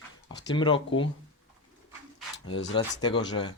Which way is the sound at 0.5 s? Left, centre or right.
Centre.